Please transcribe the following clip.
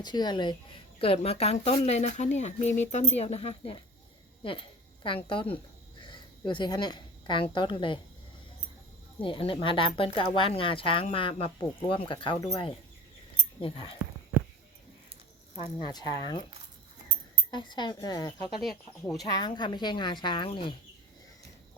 เชื่อเลย เกิดมากลางต้นเลยนะคะ เนี่ย มีต้นเดียวนะคะ เนี่ย กลางต้น ดูสิคะเนี่ยกลางต้นเลย นี่อันนี้มาดามเปิ้ลก็เอาว่านงาช้างมาปลูกร่วมกับเขาด้วย นี่ค่ะ ว่านงาช้าง เอ้ยใช่เออเขาก็เรียกหูช้างค่ะไม่ใช่งาช้างนี่